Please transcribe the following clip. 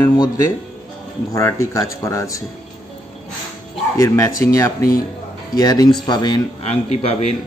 এর মধ্যে ভরাটি কাজ করা আছে। এর ম্যাচিংয়ে আপনি ইয়াররিংস পাবেন, আংটি পাবেন।